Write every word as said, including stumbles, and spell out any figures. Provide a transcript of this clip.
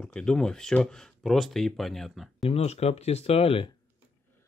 Думаю, все просто и понятно. Немножко обтесали.